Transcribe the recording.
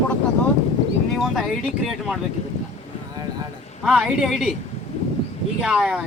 ಕೊಡುತ್ತದು. ಈಗ ನೀವೊಂದು ID create ಮಾಡ್ಬೇಕು ಇದಕ್ಕೆ. ಹಾಂ, ಐಡಿ ಈಗ.